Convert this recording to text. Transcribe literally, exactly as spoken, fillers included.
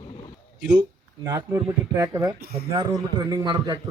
ಇದು ನಾಲ್ಕುನೂರು metre track ಅದ, ಹದಿನಾರು ನೂರು ಮೀಟರ್ ರನ್ನಿಂಗ್ ಮಾಡ್ಬೇಕಾಗ್ತದೆ.